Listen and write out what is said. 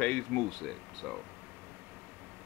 Page moveset. So.